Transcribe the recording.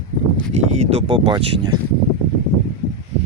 І до побачення.